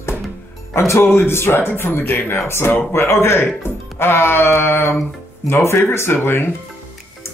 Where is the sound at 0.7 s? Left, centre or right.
Left.